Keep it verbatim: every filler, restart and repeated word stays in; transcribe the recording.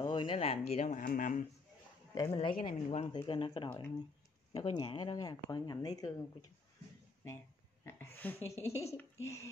Ôi nó làm gì đâu mà ầm ầm. Để mình lấy cái này mình quăng thử coi nó có đòi không. Nó có nhả cái đó ra coi ngậm lấy thương không cô chú. Nè.